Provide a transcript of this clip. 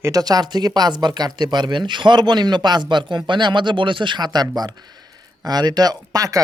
এটা 4 থেকে 5 বার কাটতে পারবেন, সর্বনিম্ন 5 বার। কোম্পানি আমাদের বলেছে 7-8 বার। আর এটা পাকা।